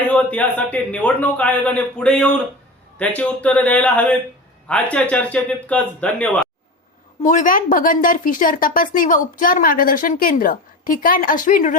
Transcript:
होत, यासाठी निवडणूक आयोगाने पुढे येऊन त्याची उत्तरं द्यायला हवेत. आजच्या चर्चेत इतकंच. धन्यवाद. मूळव्याध, भगंदर, फिशर तपासणी व उपचार मार्गदर्शन केंद्र. ठिकाण अश्विन.